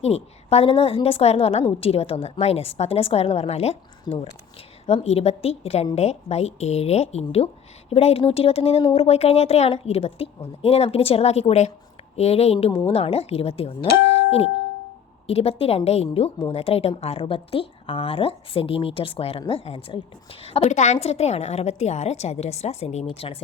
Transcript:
ഇനി 11-ന്റെ സ്ക്വയർ എന്ന് പറഞ്ഞാൽ 121 മൈനസ് 10-ന്റെ സ്ക്വയർ എന്ന് പറഞ്ഞാൽ 100. അപ്പം 22/7 ഇൻറ്റു ഇവിടെ 221-ൽ നിന്ന് 100 പോയി കഴിഞ്ഞാൽ എത്രയാണ്? 21. ഇതിനെ നമുക്കിനി ചെറുതാക്കി കൂടെ? 7 ഇൻറ്റു 3 ആണ് 21. ഇനി 22 ഇൻറ്റു 3 എത്ര കിട്ടും? 66 സെൻറ്റിമീറ്റർ സ്ക്വയർ എന്ന് ആൻസർ കിട്ടും. അപ്പോൾ ഇവിടുത്തെ ആൻസർ എത്രയാണ്? 66 ചതുരശ്ര സെൻറ്റിമീറ്ററാണ്.